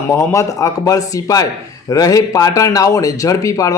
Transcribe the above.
મોહમ્મદ અકબર સિપાઈ રહે પાટણ નાઓને ઝડપી પાડવા.